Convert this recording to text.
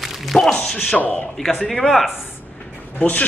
ボッシュショー行かせていただきます。ボッシュ。